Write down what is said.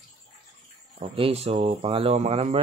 Okay, so pangalawa mga number.